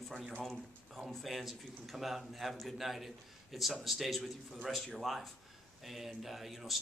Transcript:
In front of your home fans, if you can come out and have a good night, it's something that stays with you for the rest of your life. And, you know,